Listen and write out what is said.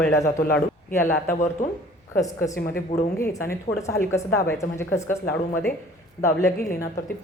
वळला जातो लाडू. याला आता वरतून खसखसीमध्ये बुडवून घ्यायचं आणि थोडंसं हलकंसं दाबायचं, म्हणजे खसखस लाडूमध्ये दाबल्या गेली ना तर ती.